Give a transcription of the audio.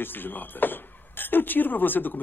De notas. Eu tiro para você do